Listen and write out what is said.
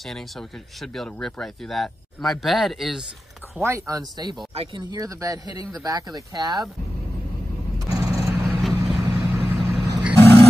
Standing, so we should be able to rip right through that. My bed is quite unstable. I can hear the bed hitting the back of the cab.